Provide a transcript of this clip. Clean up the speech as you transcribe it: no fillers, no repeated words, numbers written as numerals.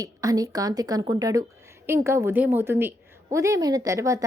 అని కార్తీక్ అనుకుంటాడు. ఇంకా ఉదయం అవుతుంది. ఉదయమైన తర్వాత.